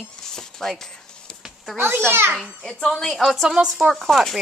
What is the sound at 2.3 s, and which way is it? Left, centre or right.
Speech, centre.